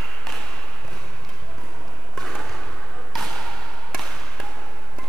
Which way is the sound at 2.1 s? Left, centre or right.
Centre.